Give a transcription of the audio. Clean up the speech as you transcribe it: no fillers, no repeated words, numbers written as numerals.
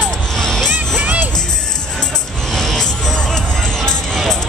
Yeah, Kate!